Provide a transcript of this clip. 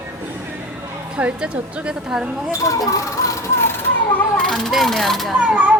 결제 저쪽에서 다른 거 해보자. 안 되네, 안 돼, 안 돼.